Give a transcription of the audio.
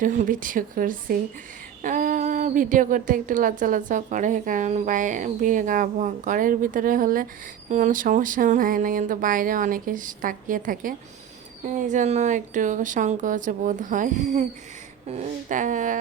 Video করছি। Video করতে একটু লজ্জা লজ্জা করে, কারণ বাইরে ঘরের ভিতরে হলে কোনো সমস্যা হয় না, কিন্তু বাইরে অনেকে তাকিয়ে থাকে, এই জন্য একটু সংকোচ বোধ হয়। তা।